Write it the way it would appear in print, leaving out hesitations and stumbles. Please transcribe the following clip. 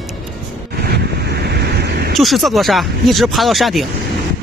就是这座山，一直爬到山顶。